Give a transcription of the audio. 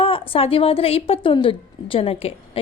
ಸಾಧ್ಯವಾದರೆ 21 ಜನಕ್ಕೆ.